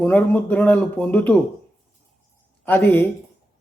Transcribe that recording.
పునర్ముద్రణలు పొందుతూ అది.